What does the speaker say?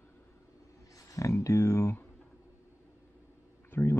And do three